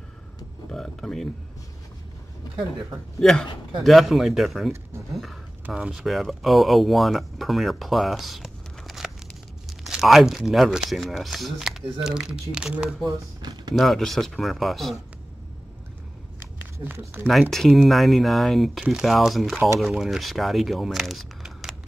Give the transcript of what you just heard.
But, I mean... Kind of different. Yeah, definitely different. So we have 001 Premier Plus. I've never seen this. Is that O-Pee-Chee Premier Plus? No, it just says Premier Plus. Huh. Interesting. 1999-2000 Calder winner Scotty Gomez.